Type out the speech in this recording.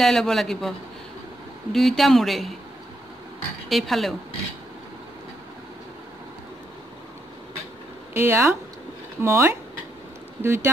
ল'ব লাগিব দুইটা মূৰে, এইফালেও। এয়া মই দুইটা।